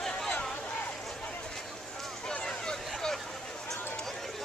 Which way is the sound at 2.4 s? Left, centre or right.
Centre.